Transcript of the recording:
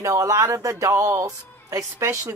You know, a lot of the dolls, especially